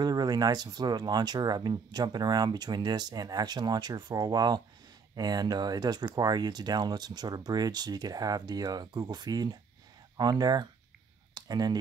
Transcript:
Really, really nice and fluid launcher. I've been jumping around between this and Action Launcher for a while, and it does require you to download some sort of bridge so you could have the Google feed on there. And then the